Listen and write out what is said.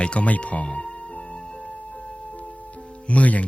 ก็ไม่พอ เมื่อยัง